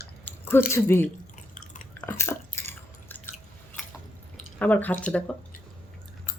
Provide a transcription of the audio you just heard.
কুছ V. আবার খাচ্ছে দেখো।